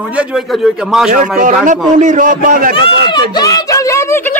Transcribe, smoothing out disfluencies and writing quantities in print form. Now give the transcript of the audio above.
ये जोई का जोई के माशा हमारे कोरोना पूनी रोब बात है।